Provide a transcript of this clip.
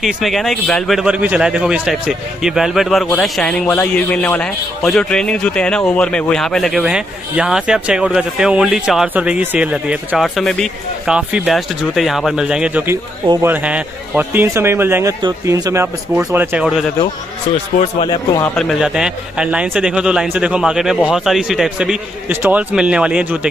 इसमें क्या है ना, एक वेलवेट वर्क भी चला है, देखो इस टाइप से ये वेलवेट वर्क होता है शाइनिंग वाला, ये भी मिलने वाला है। और जो ट्रेनिंग जूते हैं ना ओवर में, वो यहाँ पे लगे हुए हैं, यहाँ से आप चेकआउट कर सकते हो। ओनली 400 रुपये की सेल रहती है, तो 400 में भी काफ़ी बेस्ट जूते यहाँ पर मिल जाएंगे जो कि ओवर हैं। और 300 में भी मिल जाएंगे, तो 300 में आप स्पोर्ट्स वाले चेकआउट कर सकते हो। सो स्पोर्ट्स वाले आपको वहाँ पर मिल जाते हैं। एंड लाइन से देखो तो लाइन से देखो मार्केट में बहुत सारी इसी टाइप से भी स्टॉल्स मिलने वाली हैं जूते।